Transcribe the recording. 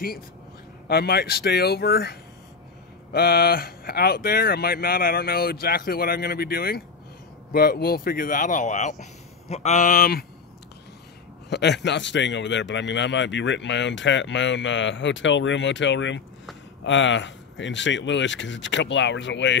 I might stay over out there. I might not. I don't know exactly what I'm going to be doing, but we'll figure that all out. Not staying over there, but I mean, I might be renting my own tent, my own hotel room in St. Louis because it's a couple hours away.